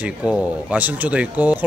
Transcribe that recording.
있고 과실주도 있고.